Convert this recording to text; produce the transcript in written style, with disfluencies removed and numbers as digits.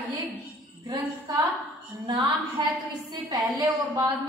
ये ग्रंथ का नाम है। तो इससे पहले और बाद में।